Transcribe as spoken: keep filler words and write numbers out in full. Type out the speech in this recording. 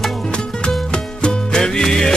Que viene.